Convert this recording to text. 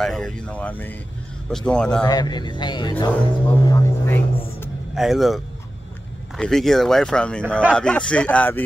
Right here, you know what I mean? What's going on? Have it in his hands, on his face. Hey, look. If he get away from me, you know, I be.